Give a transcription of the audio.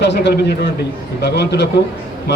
అవకాశం కల్పించినటువంటి భగవంతులకు.